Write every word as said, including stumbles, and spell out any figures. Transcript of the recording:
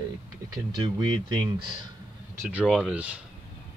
It can do weird things to drivers.